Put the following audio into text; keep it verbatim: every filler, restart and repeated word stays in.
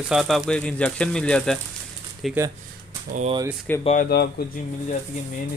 साथ आपको एक इंजेक्शन मिल जाता है, ठीक है। और इसके बाद आपको जी मिल जाती है मेन।